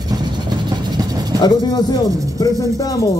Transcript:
A continuación, presentamos.